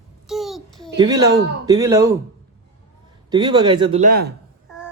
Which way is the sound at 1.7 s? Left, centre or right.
Centre.